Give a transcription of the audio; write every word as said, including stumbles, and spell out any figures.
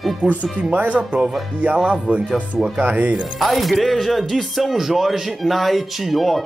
O curso que mais aprova e alavanque a sua carreira. A Igreja de São Jorge na Etiópia.